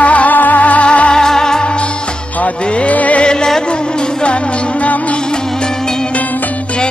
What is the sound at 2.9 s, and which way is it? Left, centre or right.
Music, left.